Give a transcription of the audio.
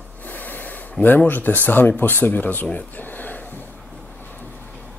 Ne možete sami po sebi razumjeti.